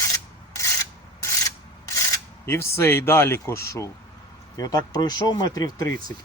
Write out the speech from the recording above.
І все, і далі кошу. І отак пройшов метрів 30.